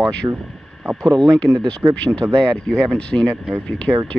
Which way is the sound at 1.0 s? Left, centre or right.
Centre.